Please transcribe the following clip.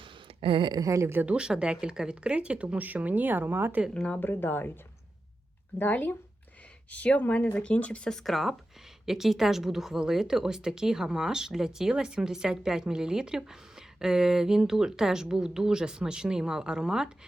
Гелів для душа декілька відкриті, тому що мені аромати набридають. Далі ще в мене закінчився скраб, який теж буду хвалити. Ось такий гамаш для тіла 75 мл. Він теж був дуже смачний, мав аромат.